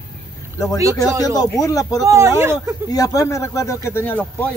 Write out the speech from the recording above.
Lo bonito que yo haciendo burla por otro lado y después me recuerdo que tenía los pollos.